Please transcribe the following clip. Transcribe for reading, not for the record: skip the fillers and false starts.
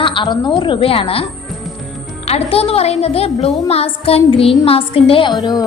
600 രൂപയാണ്. അടുത്തതെന്ന് പറയുന്നത് blue mask and green മാസ്കിന്റെ ഒരു